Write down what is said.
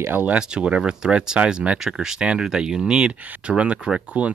LS to whatever thread size, metric, or standard that you need to run the correct coolant.